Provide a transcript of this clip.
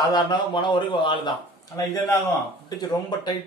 சாதாரணமான ஒரு ஆள் தான். ஆனா இது என்ன ஆகும், பிடிச்சி ரொம்ப டைட்.